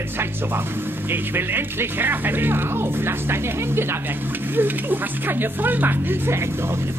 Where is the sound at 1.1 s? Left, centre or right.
Right.